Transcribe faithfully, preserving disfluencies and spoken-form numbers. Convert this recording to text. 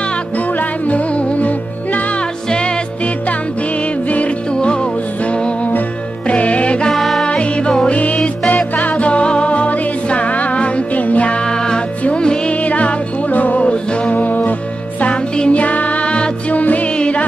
Macula immunu, nascesti tanti virtuoso, pregai voi peccatori, Sant'Ignazio miraculoso, Sant'Ignazio miraculoso.